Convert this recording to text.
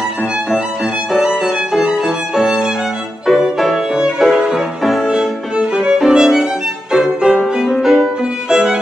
(no speech)